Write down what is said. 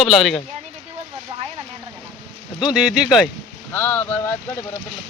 झोप लागली काय? याने बी दिवसभर आहे ना मेंढरा. दुंधी ती काय? हा, बरोबर, बरोबर.